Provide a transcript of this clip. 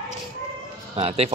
Nah,